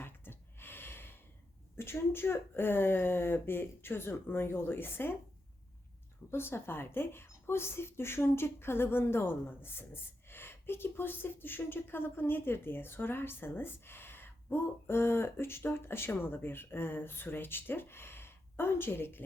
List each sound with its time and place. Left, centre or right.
0.0 s gasp: left
1.7 s speech: left
6.3 s speech: left